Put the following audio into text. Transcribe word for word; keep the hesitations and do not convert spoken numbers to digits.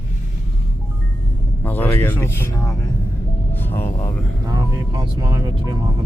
Nazara geldik. Olsun abi. Sağ ol abi. Nafi'yi pansumana götürüyorum abi.